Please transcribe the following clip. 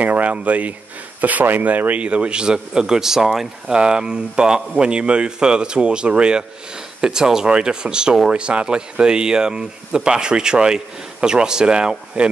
Around the frame there either, which is a good sign. But when you move further towards the rear, it tells a very different story, sadly. The battery tray has rusted out.